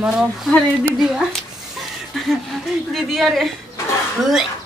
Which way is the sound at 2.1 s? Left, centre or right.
Centre.